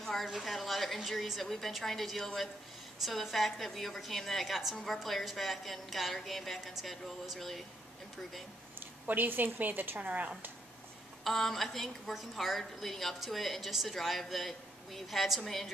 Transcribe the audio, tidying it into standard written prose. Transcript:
Hard. We've had a lot of injuries that we've been trying to deal with. So the fact that we overcame that, got some of our players back, and got our game back on schedule was really improving. What do you think made the turnaround? I think working hard leading up to it and just the drive that we've had so many injuries.